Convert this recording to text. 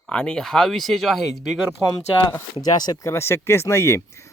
आणि हा विषय जो आहे, बिगर फॉर्मच्या ज्या शेतकऱ्याला शक्यच नाही आहे.